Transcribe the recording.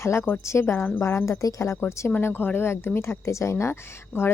খেলা করছে, বারান্দাতেই খেলা করছে, মানে ঘরেও একদমই থাকতে চায় না। ঘরে।